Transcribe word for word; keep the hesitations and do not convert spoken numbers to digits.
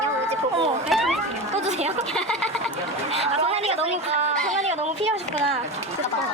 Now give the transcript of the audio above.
우지 보고. 어머, 또 주세요. 아, 정한이가 너무 정한이가 너무 필요하셨구나.